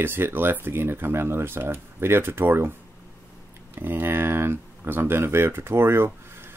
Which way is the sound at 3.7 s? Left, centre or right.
Right.